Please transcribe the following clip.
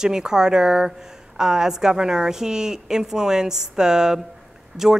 Jimmy Carter, as governor, he influenced the Georgia.